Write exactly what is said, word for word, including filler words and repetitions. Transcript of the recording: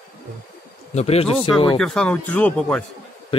Но прежде всего... ну, Как бы Кирсанову тяжело попасть.